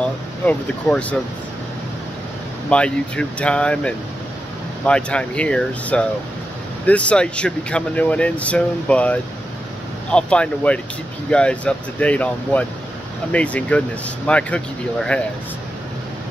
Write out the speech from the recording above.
Over the course of my YouTube time and my time here. So this site should be coming to an end soon, but I'll find a way to keep you guys up to date on what amazing goodness my cookie dealer has.